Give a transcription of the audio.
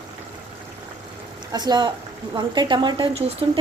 అసలు వంకాయ టమాటాని చూస్తుంటే.